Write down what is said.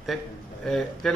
Te